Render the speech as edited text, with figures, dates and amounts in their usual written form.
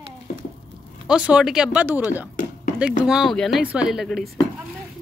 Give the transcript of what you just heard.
ओ सोड के अब्बा दूर हो जा, देख धुआं हो गया ना इस वाली लकड़ी से।